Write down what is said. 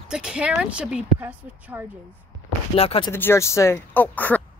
The Karen should be pressed with charges. Now cut to the judge say, oh crap.